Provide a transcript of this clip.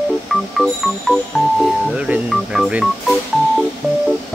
Thì lưới rin, ràng rin.